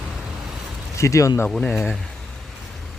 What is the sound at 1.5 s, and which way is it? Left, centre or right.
Speech, centre.